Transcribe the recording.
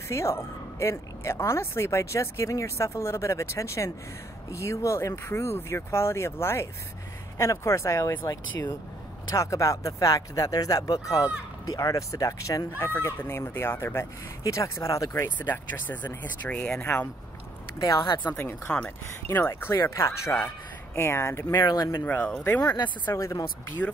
Feel. And honestly, by just giving yourself a little bit of attention, you will improve your quality of life. And of course, I always like to talk about the fact that there's that book called The Art of Seduction. I forget the name of the author, but he talks about all the great seductresses in history and how they all had something in common. You know, like Cleopatra and Marilyn Monroe. They weren't necessarily the most beautiful.